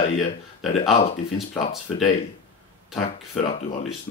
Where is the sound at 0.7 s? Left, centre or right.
Left.